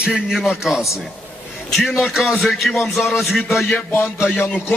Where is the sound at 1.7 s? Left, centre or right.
Centre.